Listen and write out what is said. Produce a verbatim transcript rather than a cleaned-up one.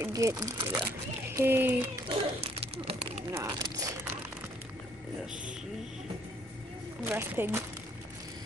Get the pig, not this grass pig.